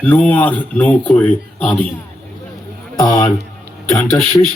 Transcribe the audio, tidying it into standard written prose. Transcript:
নোয়ার নৌকোয় আমি। আর গানটা শেষ।